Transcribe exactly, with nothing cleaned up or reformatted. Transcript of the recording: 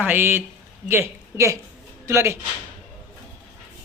आहेत. घे घे, तुला घे.